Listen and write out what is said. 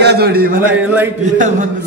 थोड़ी मतलब।